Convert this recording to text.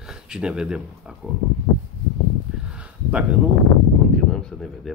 Și ne vedem acolo. Dacă nu, continuăm să ne vedem.